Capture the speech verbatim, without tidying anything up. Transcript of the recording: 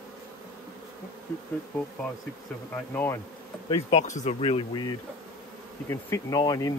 One, two, three, four, five, six, seven, eight, nine. These boxes are really weird. You can fit nine in.